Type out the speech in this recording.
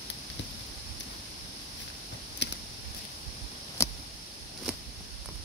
(no speech)